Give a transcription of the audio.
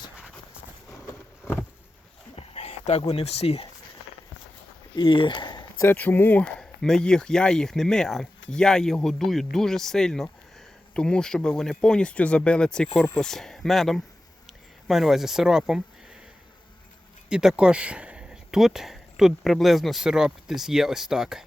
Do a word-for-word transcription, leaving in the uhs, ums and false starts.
Так вони всі. І це чому ми їх, я їх, не ми, а я їх годую дуже сильно, тому щоб вони повністю забили цей корпус медом, маю на увазі сиропом. І також тут, тут приблизно сироп десь є ось так.